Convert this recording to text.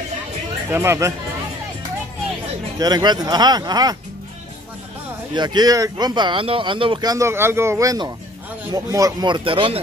¿Qué más, ve? ¿Quieren cuenta? Ajá, ajá. Y aquí, compa, ando buscando algo bueno. Morterones.